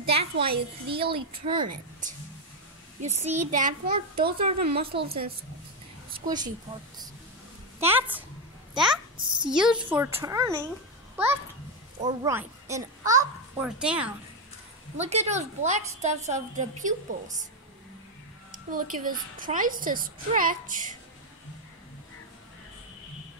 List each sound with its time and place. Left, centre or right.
0.0 s a child's voice: centre
3.0 s a woman's voice: centre
7.8 s a woman's voice: centre
9.1 s a woman's voice: centre
9.6 s a child's voice: centre
12.0 s a child's voice: centre
15.0 s a woman's voice: centre
18.7 s a woman's voice: right